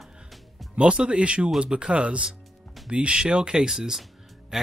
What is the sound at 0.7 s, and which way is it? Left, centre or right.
Speech, right.